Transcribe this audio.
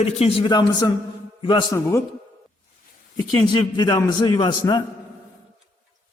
İkinci vidamızın yuvasını bulup ikinci vidamızı yuvasına.